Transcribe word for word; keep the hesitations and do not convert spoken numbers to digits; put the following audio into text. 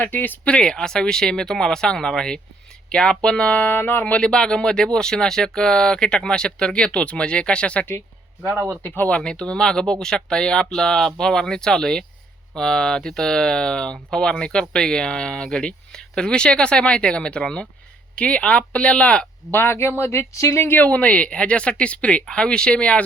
साठी स्प्रे असा विषय मी तुम्हाला सांगणार आहे की आपण नॉर्मली बागामध्ये बुरशीनाशक, अ, कीटकनाशक तर घेतोच. म्हणजे कशासाठी? गडावरती फवारणी. तुम्ही मागं बघू शकता, हे आपला फवारणी चालू आहे. अ, तिथं फवारणी करतोय अ, गडी. तर विषय कसा आहे माहिती आहे का मित्रांनो, की आपल्याला बागेमध्ये चिलिंग येऊ नये ह्याच्यासाठी स्प्रे हा विषय मी आज.